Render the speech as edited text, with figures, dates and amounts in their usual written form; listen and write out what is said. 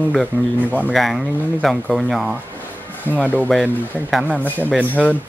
Được nhìn gọn gàng như những cái dòng cầu nhỏ, nhưng mà độ bền thì chắc chắn là nó sẽ bền hơn.